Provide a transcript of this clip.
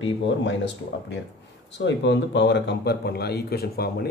T power minus 2 அப்படியே இருக்குது. So இப்போ வந்து பவரை கம்பேர் பண்ணலாம், ஈக்குவேஷன் ஃபார்ம் பண்ணி.